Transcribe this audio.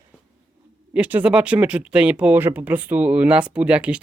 Jeszcze zobaczymy, czy tutaj nie położę po prostu na spód jakiejś.